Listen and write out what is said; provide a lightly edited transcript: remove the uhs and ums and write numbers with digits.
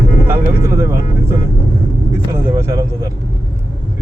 হালকা পিছনে যাবা, পিছনে পিছনে যাবা সারাম দাদার।